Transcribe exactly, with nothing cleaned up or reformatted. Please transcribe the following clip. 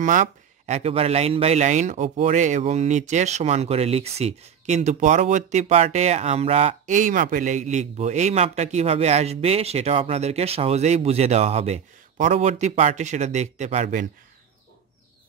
মাপ একেবারে line by line ওপরে এবং নিচে সমান করে লিখছি, কিন্তু পরবর্তী পার্টে আমরা এই মাপে লিখব। এই মাপটা কিভাবে আসবে সেটাও আপনাদেরকে সহজেই বুঝে দেওয়া হবে, পরবর্তী পার্টে সেটা দেখতে পারবেন।